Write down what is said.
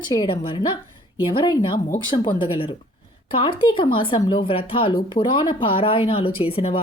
చేయడం వలన ఎవరైనా మోక్షం పొందగలరు. కార్తీక మాసంలో వ్రతాలు, పురాణ పారాయణాలు చేసిన.